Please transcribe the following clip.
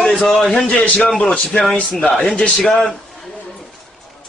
그래서 현재 시간부로 집행하겠습니다. 현재 시간.